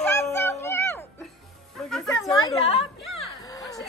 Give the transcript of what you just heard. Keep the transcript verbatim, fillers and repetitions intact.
That's so cute! Does Look, it's a it light turtle. up? Yeah.